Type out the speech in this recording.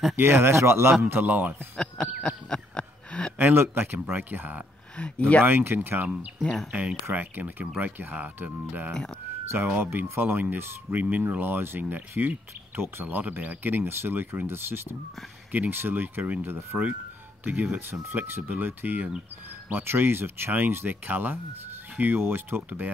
Yeah, that's right. Love them to life. And look, they can break your heart. The rain can come and crack, and it can break your heart. And so I've been following this remineralising that Hugh talks a lot about, getting the silica into the system, getting silica into the fruit to give it some flexibility. And my trees have changed their colour. Hugh always talked about